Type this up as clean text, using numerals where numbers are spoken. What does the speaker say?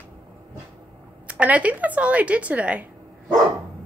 And I think that's all I did today.